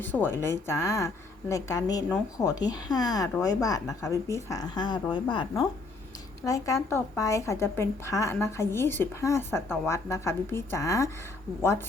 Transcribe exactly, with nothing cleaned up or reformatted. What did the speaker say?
สวยๆเลยจ้า รายการนี้น้องขอที่ ห้าร้อย บาทนะคะพี่ๆค่ะห้าร้อย บาทเนาะ รายการต่อไปค่ะจะเป็นพระนะคะ ยี่สิบห้า ศตวรรษนะคะพี่ๆจ๋าวัด